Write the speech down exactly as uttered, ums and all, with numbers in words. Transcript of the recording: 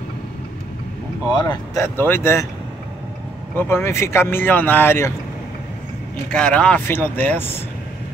Vambora, até doido, é? Vou pra mim ficar milionário. Encarar uma fila dessa.